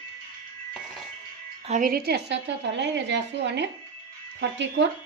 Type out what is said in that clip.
આવી રીતે સતત હલાવી જશું અને ફરતી કોર.